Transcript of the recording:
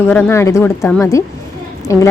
Sugar ഒന്ന് add ചെയ്ത് കൊടുത്താൽ മതി. എങ്കിൽ.